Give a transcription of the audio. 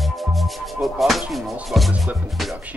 What bothers me most about this clip in the production